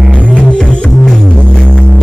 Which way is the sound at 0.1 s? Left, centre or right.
Centre.